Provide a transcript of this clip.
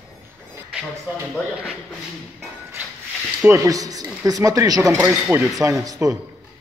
Так, Саня, дай я хоть. Стой, пусть ты смотри, что там происходит, Саня, стой.